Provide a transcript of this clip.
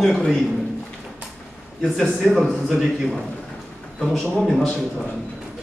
Країною. І це все завдяки вам. Тому, шановні наші ветерани.